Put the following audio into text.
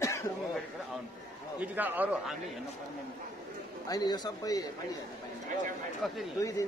पुग्ने गरिकन आउनु पर्यो। यतिका अरू हामीले हेर्न पर्दैन। होइन, यो सबै पनि हेर्न पाइन्छ। कसरी? 2 दिन।